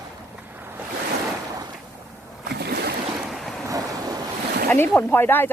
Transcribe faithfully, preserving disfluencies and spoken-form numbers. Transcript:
อันนี้ผลพลอยได้